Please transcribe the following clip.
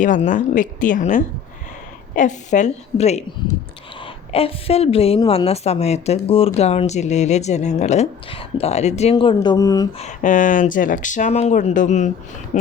വന്ന വ്യക്തിയാണ് FL Brain. FL Brain വന്ന സമയത്ത് ഗുർഗാവ് ജില്ലയിലെ ജനങ്ങൾ ദാരിദ്ര്യം കൊണ്ടും ജലക്ഷാമം കൊണ്ടും.